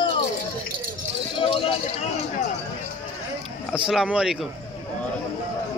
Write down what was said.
अस्सलाम वालेकुम।